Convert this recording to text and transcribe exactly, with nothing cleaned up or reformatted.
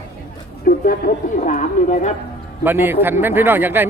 จุดนัดพบที่สามนี่นะครับ บัดนี้คันแม่นพี่น้องอยากได้